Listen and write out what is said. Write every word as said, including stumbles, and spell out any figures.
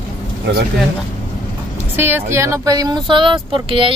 Sí, ¿Verdad que ¿verdad? Sí, es que ya no pedimos sodas porque ya.